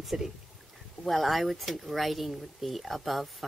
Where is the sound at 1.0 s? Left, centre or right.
Centre.